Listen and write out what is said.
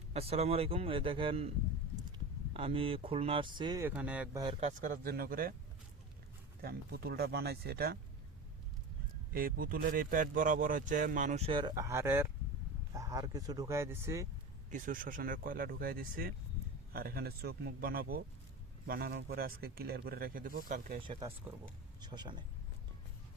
আসসালামু আলাইকুম। এই দেখেন আমি খুলনা আসছি, এখানে এক ভাইয়ের কাজ করার জন্য করে। আমি পুতুলটা বানাইছি। এটা এই পুতুলের এই প্যাট বরাবর হচ্ছে মানুষের হাড় কিছু ঢুকাই দিছি, কিছু শ্মশানের কয়লা ঢুকাই দিছি, আর এখানে চোখ মুখ বানাবো। বানানোর পরে আজকে ক্লিয়ার করে রেখে দেবো, কালকে এসে কাজ করব শ্মশানে।